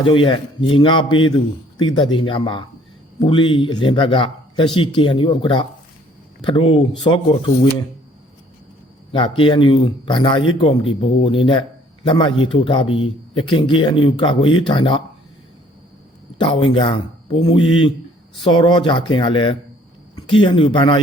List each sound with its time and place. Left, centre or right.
0.0 s speech: left
9.1 s speech: left
16.6 s speech: left